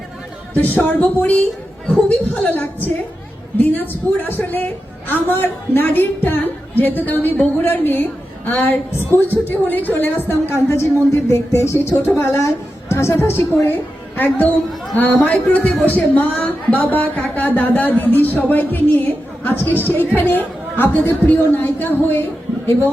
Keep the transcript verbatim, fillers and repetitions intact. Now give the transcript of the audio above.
তো সর্বোপরি খুবই ভালো লাগছে। দিনাজপুর আসলে আমার নারীর টান, যেহেতু আমি বগুড়ার মেয়ে, আর স্কুল ছুটি হলে চলে আসতাম কান্তাজির মন্দির দেখতে। সেই ছোটবেলায় ঠাসাঠাসি করে একদম মাইক্রোতে বসে মা, বাবা, কাকা, দাদা, দিদি সবাইকে নিয়ে আজকে সেইখানে আপনাদের প্রিয় নায়িকা হয়ে এবং।